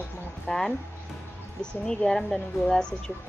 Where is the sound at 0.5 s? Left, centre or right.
Centre.